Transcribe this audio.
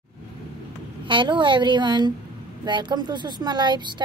Hello everyone, welcome to Sushma lifestyle.